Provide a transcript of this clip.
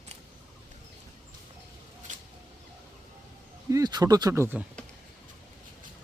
এই ছোট ছোট তো।